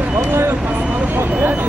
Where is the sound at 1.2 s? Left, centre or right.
Right.